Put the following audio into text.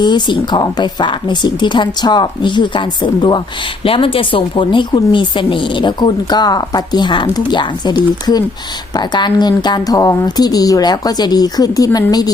อสิ่งของไปฝากในสิ่งที่ท่านชอบ นี่คือการเสริมดวง แล้วมันจะส่งผลให้คุณมีเสน่ห์แล้วคุณก็ปาฏิหาริย์ทุกอย่างจะดีขึ้นการเงินการทองที่ดีอยู่แล้วก็จะดีขึ้นที่มันไม่ดี